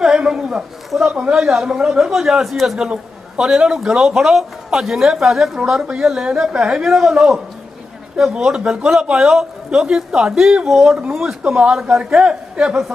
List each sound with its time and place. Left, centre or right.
0.0 s a man's voice: centre
5.6 s a man's voice: centre